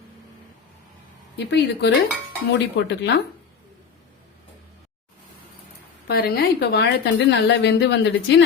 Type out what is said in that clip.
இப்போ இதுக்கு ஒரு மூடி போட்டுக்கலாம். பாருங்க, இப்ப வாழைத்தண்டு நல்லா வெந்து வந்துடுச்சு.